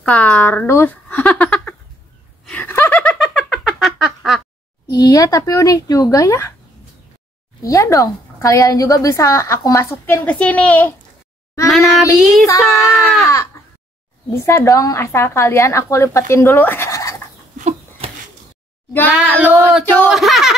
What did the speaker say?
Kardus. Iya, tapi unik juga ya. Iya dong, kalian juga bisa aku masukin ke sini. Mana bisa? Bisa dong, asal kalian aku lipetin dulu. Gak lucu.